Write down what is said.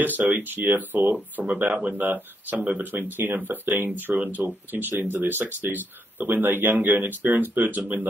So each year from about when they're somewhere between 10 and 15 through until potentially into their 60s. But when they're younger and experienced birds and when